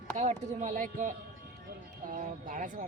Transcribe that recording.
काय वाटतं तुम्हाला एक बाळासाहेब?